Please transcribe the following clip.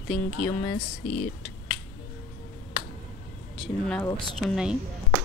Think you may see it. చిన్నగా వస్తున్నాయి.